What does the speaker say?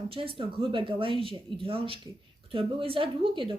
Często grube gałęzie i drążki, które były za długie do